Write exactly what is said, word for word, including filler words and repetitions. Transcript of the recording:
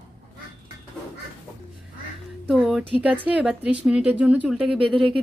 তো ঠিক আছে, এবার ত্রিশ মিনিটের জন্য চুলটাকে বেঁধে রেখে।